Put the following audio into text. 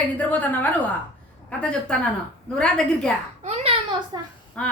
నిద్రపోతున్నావా నువ్వు? కథ చెప్తాను, నువ్వు రా దగ్గరికి. ఉన్నా, వస్తా.